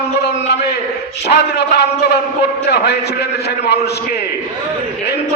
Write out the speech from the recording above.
আন্দোলন নামে স্বাধীনতা আন্দোলন করতে হয়েছিল দেশের মানুষকে। কিন্তু